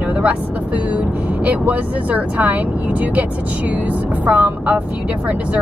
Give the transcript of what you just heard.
The rest of the food. It was dessert time. You do get to choose from a few different desserts.